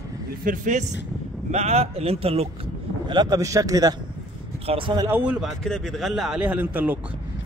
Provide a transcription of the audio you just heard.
ال fair face مع ال interlock، علاقة بالشكل ده، خرسانه الأول وبعد كده بيتغلق عليها ال interlock.